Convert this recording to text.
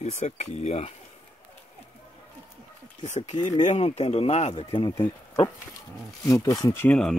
Isso aqui, ó. Isso aqui mesmo não tendo nada, que não tem... Não tô sentindo, ó.